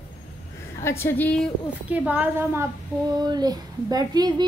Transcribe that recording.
अच्छा जी, उसके बाद हम आपको बैटरीज भी।